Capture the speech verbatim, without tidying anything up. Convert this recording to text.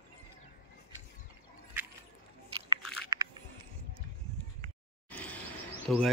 तो।